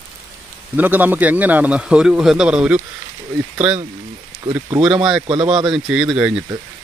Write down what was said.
ഇതിനൊക്കെ നമുക്ക് എങ്ങനെയാണെന്ന് ഒരു എന്താ പറയുക, ഒരു ഇത്രയും ഒരു ക്രൂരമായ കൊലപാതകം ചെയ്ത് കഴിഞ്ഞിട്ട്.